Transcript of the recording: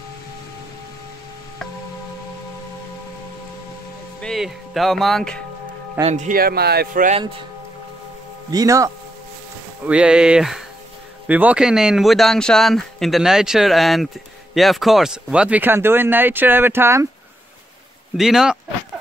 It's me, Tao Monk, and here my friend Dino. We walking in Wudangshan in the nature, and yeah, of course, what we can do in nature every time, Dino?